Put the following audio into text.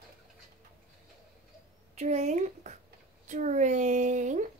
Drink, drink.